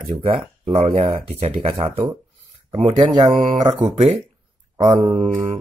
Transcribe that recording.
Juga nolnya dijadikan 1. Kemudian yang regu B on.